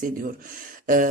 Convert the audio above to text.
Ediyor.